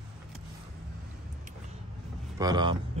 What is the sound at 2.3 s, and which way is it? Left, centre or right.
Speech, centre.